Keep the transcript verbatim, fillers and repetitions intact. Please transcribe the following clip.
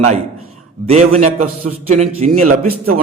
ఉన్నాయి. దేవుని యొక్క సృష్టి నుంచి ఇన్ని లభిస్తూ.